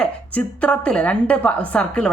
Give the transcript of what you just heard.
ചിത്രത്തിൽ രണ്ട് സർക്കിൾ.